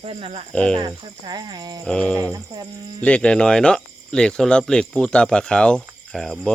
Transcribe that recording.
เพิ่นนั่นล่ะ เออ เพิ่นขายให้ เออ ได้น้ำเพิ่น เลขน้อยๆเนาะเลขสำหรับเลขปูตาปลาขาวค่ะบ่